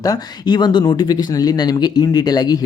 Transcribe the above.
ಈ ಒಂದು ನೋಟಿಫಿಕೇಶನಲ್ಲಿ ನಾನು ನಿಮಗೆ ಇನ್ ಡೀಟೇಲ್ ಆಗಿ.